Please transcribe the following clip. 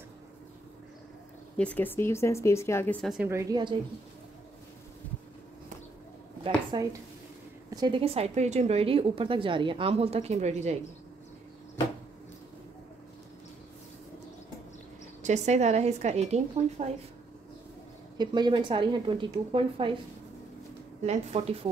ये इसके स्लीव्स हैं, स्लीव्स के आगे इस तरह से एम्ब्रॉयडरी आ जाएगी। बैक साइड, अच्छा ये देखिए साइड पर ये जो एम्ब्रॉयडरी ऊपर तक जा रही है, आर्म होल तक एम्ब्रॉयडरी जाएगी। चेस्ट साइज़ आ रहा है इसका 18.5, हिप मेजरमेंट्स आ रही हैं 22.5, लेंथ 44।